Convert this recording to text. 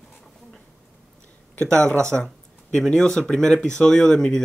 ¿Qué tal, raza? Bienvenidos al primer episodio de mi